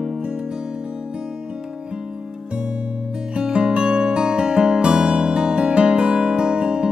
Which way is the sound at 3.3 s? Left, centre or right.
Right.